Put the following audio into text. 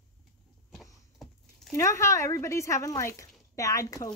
You know how everybody's having like bad COVID?